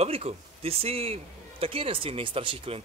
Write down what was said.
Pavlíku, ty jsi taky jeden z těch nejstarších klientů.